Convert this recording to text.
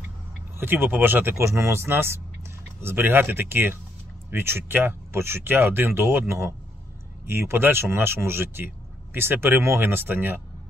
Хотів би побажати кожному з нас зберігати такі відчуття, почуття один до одного і в подальшому нашому житті. Після перемоги настання.